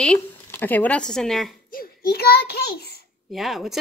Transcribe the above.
Okay, what else is in there? You got a case. Yeah, what's